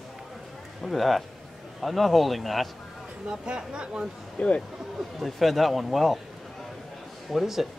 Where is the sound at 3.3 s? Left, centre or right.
Right.